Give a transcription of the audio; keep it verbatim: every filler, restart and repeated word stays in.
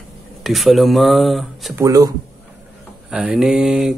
Di volume sepuluh. Nah, ini.